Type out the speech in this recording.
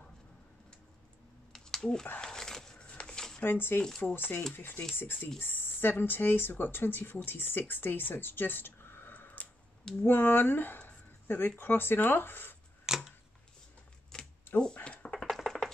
Ooh. 20, 40, 50, 60, 70. So we've got 20, 40, 60. So it's just one that we're crossing off. Oh.